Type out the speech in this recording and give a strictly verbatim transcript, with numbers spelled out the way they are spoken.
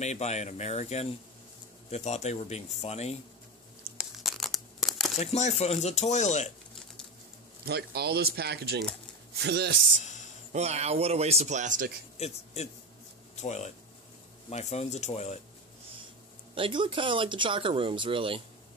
Made by an American. They thought they were being funny. It's like, my phone's a toilet. Like, all this packaging for this. Wow, what a waste of plastic. It's, it's toilet. My phone's a toilet. Like, you look kind of like the Chakra Rooms, really.